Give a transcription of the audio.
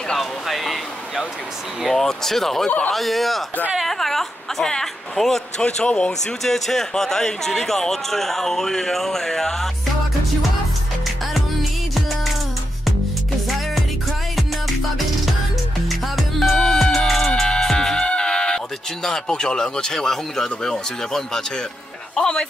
頭係有條絲嘅。哇！車頭可以擺嘢啊！車你啊，發哥，我車你啊。好啦，坐坐黃小姐車。哇！大家認住呢個係我最後嘅樣嚟啊！ So I cut you off. I don't need your love. 'Cause I already cried enough. I've been done. I've been moving on. 我哋專登係 book 咗兩個車位空咗喺度俾黃小姐方便泊車。我可唔可以？